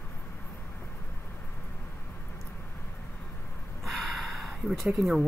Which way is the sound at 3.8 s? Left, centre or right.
Centre.